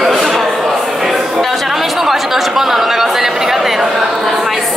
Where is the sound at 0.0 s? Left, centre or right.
Centre.